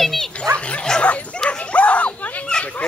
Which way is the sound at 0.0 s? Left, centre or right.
Centre.